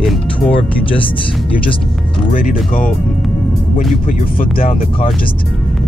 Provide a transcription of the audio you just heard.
In torque, you're just ready to go. When you put your foot down, the car just